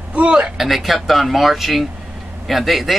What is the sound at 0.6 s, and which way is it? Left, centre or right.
Speech, centre.